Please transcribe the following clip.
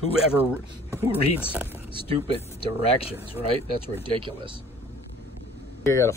Who reads stupid directions, right? That's ridiculous. I got a